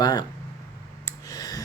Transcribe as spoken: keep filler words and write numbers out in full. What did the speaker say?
ว่า